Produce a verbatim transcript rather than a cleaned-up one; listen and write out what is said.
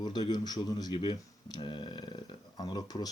Burada görmüş olduğunuz gibi e, Analog Pro.